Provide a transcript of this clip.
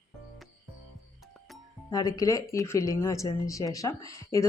നടുക്കിൽ ഈ ഫില്ലിങ് വെച്ചതിന് ശേഷം ഇത്.